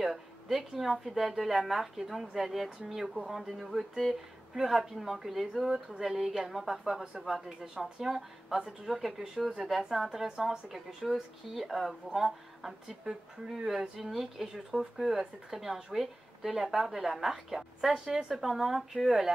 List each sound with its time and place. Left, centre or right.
0.0 s a sound: centre
0.9 s a woman's voice: centre
11.1 s a woman's voice: centre